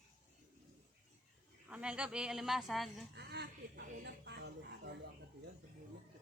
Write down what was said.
Mamayang gabi, alimasag. Ah, kita ulam pa. Talo ang kapihan sa bulok.